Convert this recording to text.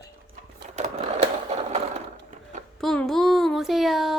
붕붕 오세요.